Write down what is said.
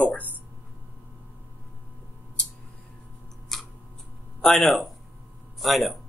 North. I know.